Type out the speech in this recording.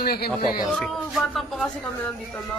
Opo, sige. Puro bata po kasi kami nandito, no?